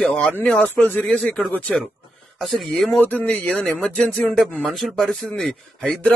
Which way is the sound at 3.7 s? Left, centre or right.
Centre.